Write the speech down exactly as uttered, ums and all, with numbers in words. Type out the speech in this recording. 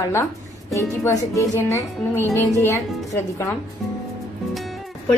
പാടില്ല. Eighty percentage തന്നെ ഒന്ന് മെയിൻറ്റെയിൻ ചെയ്യാൻ ശ്രദ്ധിക്കണം. അപ്പോൾ.